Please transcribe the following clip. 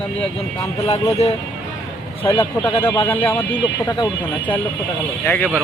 যে একজন কানতে লাগলো যে 6 লক্ষ টাকা দিয়ে বাগানলে আমার 2 লক্ষ টাকা উঠবে না, 4 লক্ষ টাকা লাগবে। একেবারে।